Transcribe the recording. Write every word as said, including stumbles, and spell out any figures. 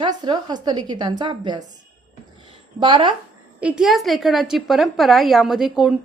शास्त्र, हस्तलिखितांचा अभ्यास. बारा. इतिहास लेखनाची परंपरा यामध्ये कोण?